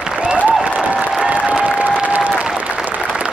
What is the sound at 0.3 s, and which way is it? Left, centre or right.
Applause, right.